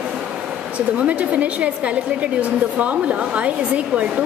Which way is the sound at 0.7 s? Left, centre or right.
Right.